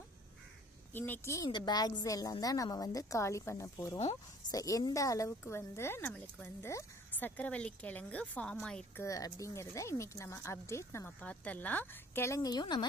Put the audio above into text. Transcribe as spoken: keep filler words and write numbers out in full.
இன்றைக்கி இந்த பேக்ஸ் எல்லாம் தான் நம்ம வந்து காலி பண்ண போகிறோம். ஸோ எந்த அளவுக்கு வந்து நம்மளுக்கு வந்து சக்கரவள்ளி கிழங்கு ஃபார்ம் ஆயிருக்கு அப்படிங்கிறத இன்றைக்கி நம்ம அப்டேட் நம்ம பார்த்துடலாம். கிழங்கையும் நம்ம.